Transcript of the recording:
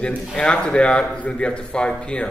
Then after that is going to be after 5 p.m.